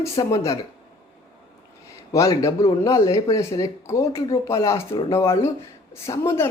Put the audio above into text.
సంబంధాలు. వాళ్ళకి డబ్బులు ఉన్నా లేకపోయినా సరే కోట్ల రూపాయల ఆస్తులు ఉన్నవాళ్ళు సంబంధాలు.